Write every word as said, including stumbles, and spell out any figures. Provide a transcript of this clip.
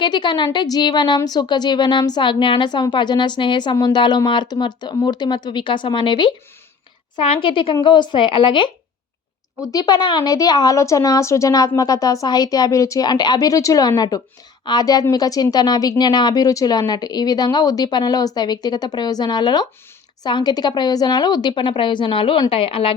సాంకేతికత అంటే జీవనం, సుఖ జీవనం, స జ్ఞాన సముపార్జన, స్నేహ సంబంధాలు, మారుతుమత్వ మూర్తిమత్వ వికాసం అనేవి సాంకేతికంగా వస్తాయి. అలాగే ఉద్దీపన అనేది ఆలోచన, సృజనాత్మకత, సాహిత్య అభిరుచి అంటే అభిరుచులు అన్నట్టు, ఆధ్యాత్మిక చింతన, విజ్ఞాన అభిరుచులు అన్నట్టు. ఈ విధంగా ఉద్దీపనలో వస్తాయి. వ్యక్తిగత ప్రయోజనాలలో సాంకేతిక ప్రయోజనాలు, ఉద్దీపన ప్రయోజనాలు ఉంటాయి. అలాగే.